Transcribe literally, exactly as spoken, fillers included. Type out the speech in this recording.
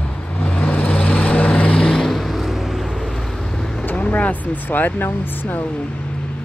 John Bryson sliding on the snow.